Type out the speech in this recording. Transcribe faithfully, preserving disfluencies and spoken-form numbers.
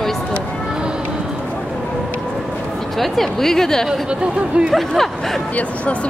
Печете? Выгода. Вот, вот это выгода. Я сошла с ума.